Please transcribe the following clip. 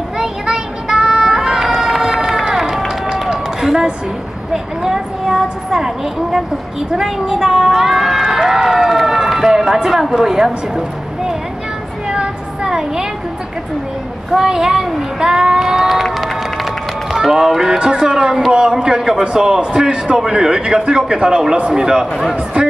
있는 유나입니다. 두나 씨. 네, 안녕하세요. 첫사랑의 인간 토끼 두나입니다. 네, 마지막으로 예함 씨도. 네, 안녕하세요. 첫사랑의 금쪽 같은 메인 보컬 예함입니다. 와, 우리 첫사랑과 함께하니까 벌써 스테이지 W 열기가 뜨겁게 달아올랐습니다.